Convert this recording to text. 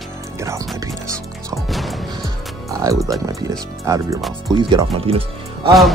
Get off my penis. So I would like my penis out of your mouth. Please get off my penis.